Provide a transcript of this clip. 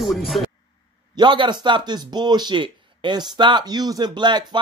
Y'all got to stop this bullshit and stop using black